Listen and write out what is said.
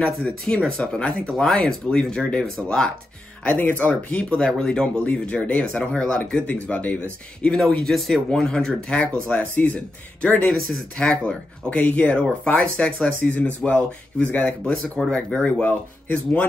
Not to the team or something. I think the Lions believe in Jarrad Davis a lot. I think it's other people that really don't believe in Jarrad Davis. I don't hear a lot of good things about Davis, even though he just hit 100 tackles last season. Jarrad Davis is a tackler. Okay, he had over 5 sacks last season as well. He was a guy that could blitz the quarterback very well. His one